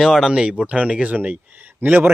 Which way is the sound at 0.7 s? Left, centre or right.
Right.